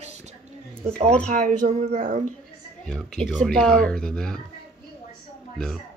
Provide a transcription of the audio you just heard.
With all tires on the ground. Yeah, can you go any higher than that? No.